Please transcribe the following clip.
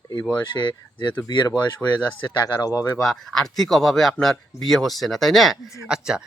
এই বয়সে যেহেতু বিয়ের বয়স হয়ে যাচ্ছে, টাকার অভাবে বা আর্থিক অভাবে আপনার বিয়ে হচ্ছে না, তাই না? জি। আচ্ছা।